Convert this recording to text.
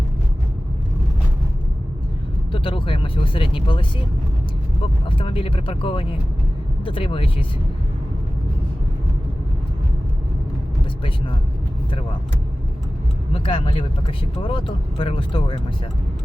Тут рухаємося у середній полосі, бо автомобілі припарковані, дотримуючись безпечного інтервалу. Вмикаємо лівий показчик повороту, перелаштовуємося.